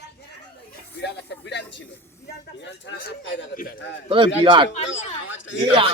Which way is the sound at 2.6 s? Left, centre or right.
Left.